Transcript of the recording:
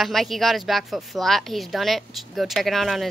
Mikey got his back foot flat. He's done it. Go check it out on his